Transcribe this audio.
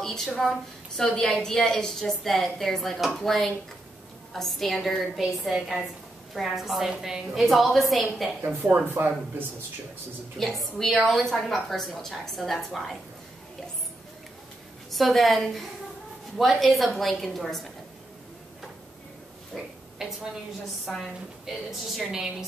Each of them. So the idea is just that there's like a blank, a standard, basic, as Brianna called It's the same it. thing. It's all the same thing. And 4 and 5 are business checks, as it turns out. Yes, we are only talking about personal checks, so that's why. Yes. So then, what is a blank endorsement? It's when you just sign, it's just your name, you